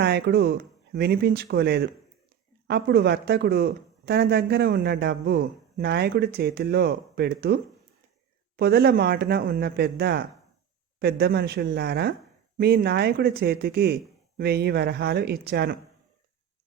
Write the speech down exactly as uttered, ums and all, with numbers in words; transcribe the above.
నాయకుడు వినిపించుకోలేదు. అప్పుడు వర్తకుడు తన దగ్గర ఉన్న డబ్బు నాయకుడి చేతుల్లో పెడుతూ, పొదల మాటున ఉన్న పెద్ద పెద్ద మనుషుల్లారా, మీ నాయకుడి చేతికి వెయ్యి వరహాలు ఇచ్చాను.